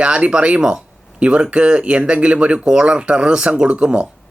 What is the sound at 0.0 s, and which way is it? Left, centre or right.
Speech, right.